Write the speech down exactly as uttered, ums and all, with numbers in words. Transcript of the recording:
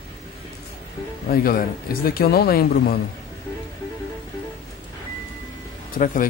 Aí, galera. Esse daqui eu não lembro, mano. Será que ela é